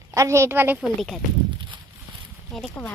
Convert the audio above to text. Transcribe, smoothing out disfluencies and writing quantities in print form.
और रेड वाले फूल दिखत हे। ये देखो।